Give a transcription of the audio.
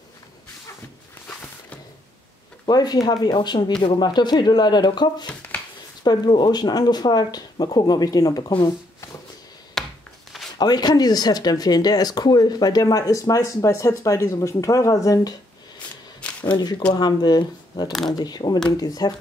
Wolfi habe ich auch schon ein Video gemacht. Da fehlt nur leider der Kopf. Ist bei Blue Ocean angefragt. Mal gucken, ob ich den noch bekomme. Aber ich kann dieses Heft empfehlen. Der ist cool, weil der ist meistens bei Sets bei, die so ein bisschen teurer sind. Wenn man die Figur haben will, sollte man sich unbedingt dieses Heft